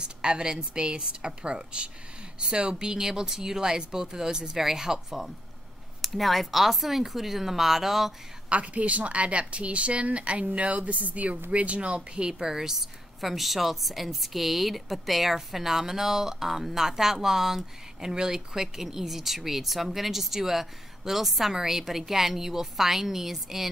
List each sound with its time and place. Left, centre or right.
0.2 s a woman's voice: centre
5.9 s speech: centre
8.5 s a woman's voice: right
12.3 s speech: centre
13.2 s speech: centre